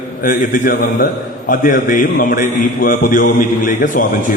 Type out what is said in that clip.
എത്തിച്ചേർന്നിട്ടുണ്ട്. അദ്ദേഹത്തെയും നമ്മുടെ ഈ പൊതുയോഗ മീറ്റിംഗിലേക്ക് സ്വാഗതം ചെയ്യുന്നു.